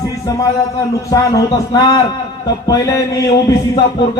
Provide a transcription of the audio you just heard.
समाजाचं नुकसान होत असणार तर पहिले मी ओबीसीचा पोरगा.